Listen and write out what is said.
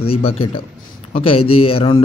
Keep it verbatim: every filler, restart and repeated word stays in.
ఈ bucket. Okay, ఇది around.